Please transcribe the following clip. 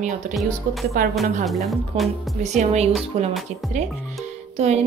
অতটা ইউজ করতে পারবো না ভাবলাম, ফোন বেশি আমার ইউজফুল আমার ক্ষেত্রে, তো ওই জন্য।